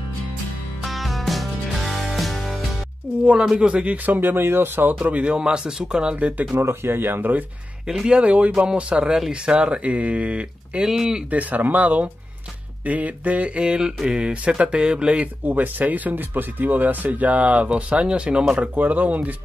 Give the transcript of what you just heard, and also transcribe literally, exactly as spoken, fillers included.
Hola amigos de Geekzone, bienvenidos a otro video más de su canal de tecnología y Android. El día de hoy vamos a realizar eh, el desarmado eh, del eh, Z T E Blade V seis, un dispositivo de hace ya dos años, si no mal recuerdo, un dispositivo